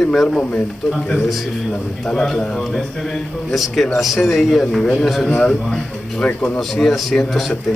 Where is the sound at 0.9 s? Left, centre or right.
Centre.